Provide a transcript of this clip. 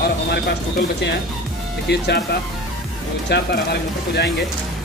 और हमारे पास टोटल बचे हैं देखिए 4 तार, तो 4 तार हमारे मोटर को जाएंगे।